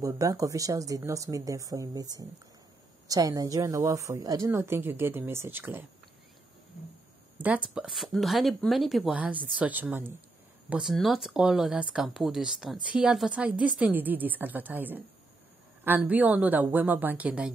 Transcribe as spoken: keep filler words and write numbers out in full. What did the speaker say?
But bank officials did not meet them for a meeting. Chai, Nigeria, na wa for you. I do not think you get the message clear. That many, many people has such money, but not all others can pull these stunts. He advertised, this thing he did is advertising. And we all know that Wema Bank in Nigeria.